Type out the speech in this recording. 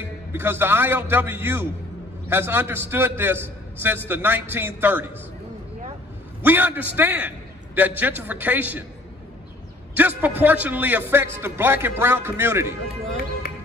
Because the ILWU has understood this since the 1930s. We understand that gentrification disproportionately affects the black and brown community.